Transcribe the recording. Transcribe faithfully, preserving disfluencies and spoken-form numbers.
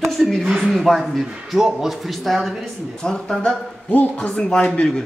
То что мен өзімнің вайбын беру жоқ, ол фристайлды бересің де. Сондықтан да бұл қыздың вайбын беру керек.